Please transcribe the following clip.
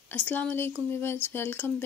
Assalamu alaikum viewers, welcome.